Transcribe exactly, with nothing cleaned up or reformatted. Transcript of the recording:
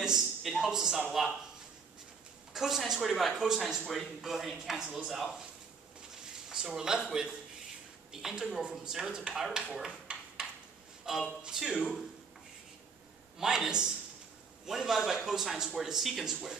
This, it helps us out a lot. Cosine squared divided by cosine squared, you can go ahead and cancel those out. So we're left with the integral from zero to pi over four of two minus one divided by cosine squared is secant squared.